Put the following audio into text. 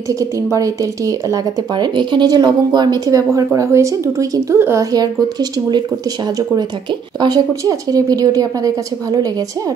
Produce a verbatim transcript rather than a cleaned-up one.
থেকে তিনবার এই তেলটি লাগাতে পারেন। এখানে যে লবঙ্গ আর মেথি ব্যবহার করা হয়েছে দুটোই কিন্তু হেয়ার গ্রোথকে স্টিমুলেট করতে সাহায্য করে থাকে। তো আশা করছি আজকের এই ভিডিওটি আপনাদের কাছে ভালো লেগেছে। আর